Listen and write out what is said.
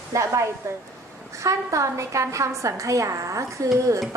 และใบเตย ขั้นตอนในการทำสังขยาคือ